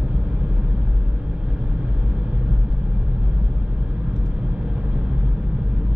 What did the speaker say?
(no speech)